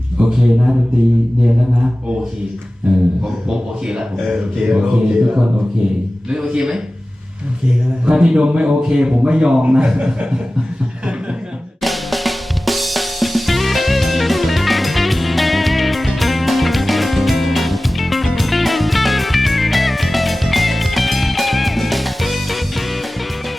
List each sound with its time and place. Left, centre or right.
0.2 s a sound: right
2.9 s a man's voice: right
8.0 s a man's voice: right
11.8 s drum kit: centre